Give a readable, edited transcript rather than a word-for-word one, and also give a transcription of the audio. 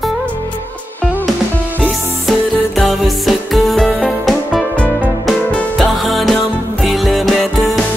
ඉස්සර දවසක තහනම් විල මැද.